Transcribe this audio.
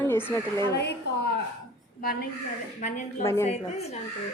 చేసినట్టు లేవు. అలాగే బనియన్ క్లాత్స్ అయితే ఇలాంటి.